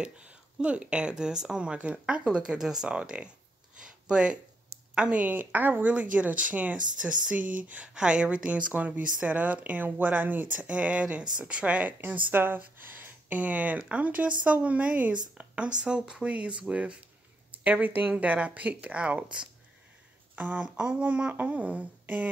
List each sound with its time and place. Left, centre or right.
0.0 s speech: centre
3.0 s speech: centre
3.8 s a sound: centre
4.9 s speech: centre
7.9 s speech: centre
20.3 s speech: right